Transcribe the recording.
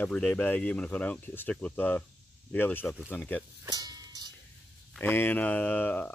Everyday bag, even if I don't stick with the other stuff that's in the kit. And